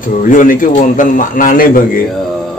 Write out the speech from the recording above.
Sedaya niki wonten maknane, Mbah, nggih. Iya.